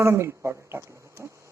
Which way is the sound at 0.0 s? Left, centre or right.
Right.